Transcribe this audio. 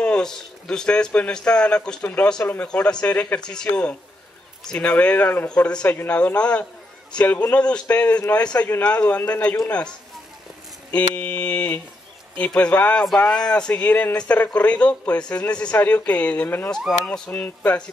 De ustedes pues no están acostumbrados a lo mejor a hacer ejercicio sin haber a lo mejor desayunado nada. Si alguno de ustedes no ha desayunado, anda en ayunas y pues va a seguir en este recorrido, pues es necesario que de menos comamos un pedacito.